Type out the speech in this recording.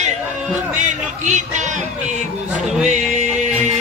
Me lo quita, mi gusto es.